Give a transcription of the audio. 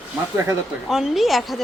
মাত্র 1000 টাকা। অনলি 1000।